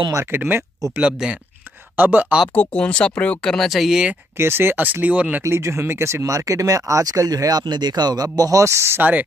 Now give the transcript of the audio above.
Market में उपलब्ध हैं। अब आपको कौन सा प्रयोग करना चाहिए, कैसे असली और नकली जो humic acid market में आजकल जो है आपने देखा होगा बहुत सारे।